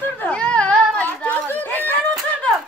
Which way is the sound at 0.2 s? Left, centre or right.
Centre.